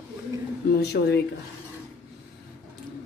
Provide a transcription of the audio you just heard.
शोरवे का।